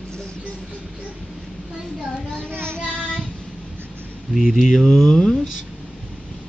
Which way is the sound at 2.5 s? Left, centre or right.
Right.